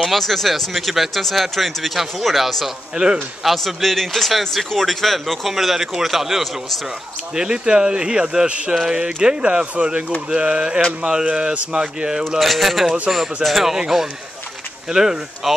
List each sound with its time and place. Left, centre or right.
0.0 s speech: centre
7.3 s speech: centre
12.3 s speech: centre